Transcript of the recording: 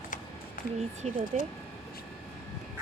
দিয়েছি রোদে।